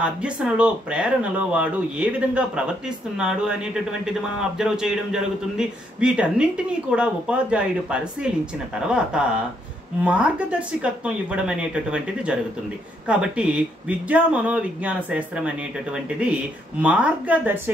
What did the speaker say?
అభ్యసనలో, ప్రేరణలో వాడు ఏ విధంగా ప్రవర్తిస్తున్నాడు అనేటటువంటిది మనం అబ్జర్వ్ చేయడం జరుగుతుంది. వీటన్నింటినీ కూడా ఉపాధ్యాయుడు పరిశీలించిన తర్వాత మార్గదర్శకత్వం ఇవ్వడం అనేటటువంటిది జరుగుతుంది. కాబట్టి విద్యా మనోవిజ్ఞాన శాస్త్రం అనేటటువంటిది మార్గదర్శక.